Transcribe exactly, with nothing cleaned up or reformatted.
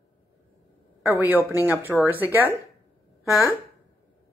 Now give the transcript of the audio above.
Are we opening up drawers again? Huh?